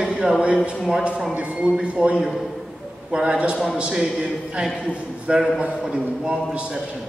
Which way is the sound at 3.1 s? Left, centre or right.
Right.